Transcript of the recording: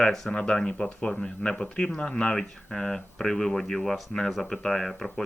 На даній платформі не потрібна, навіть при виводі у вас не запитає, проходить.